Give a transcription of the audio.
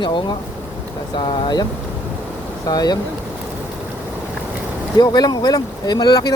Oo nga. Sayang. Sayang. Di, okay lang, okay lang. Eh, malalaki.